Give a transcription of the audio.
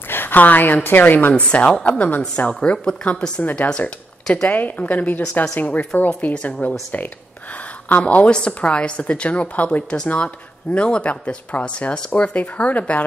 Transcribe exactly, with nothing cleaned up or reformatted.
Hi, I'm Terry Munsell of the Munsell Group with Compass in the Desert. Today, I'm going to be discussing referral fees in real estate. I'm always surprised that the general public does not know about this process, or if they've heard about